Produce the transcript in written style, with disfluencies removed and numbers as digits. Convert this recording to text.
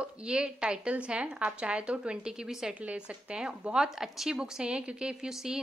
ये टाइटल्स हैं, आप चाहे तो 20 की भी सेट ले सकते हैं। बहुत अच्छी बुक्स हैं ये, क्योंकि if you see.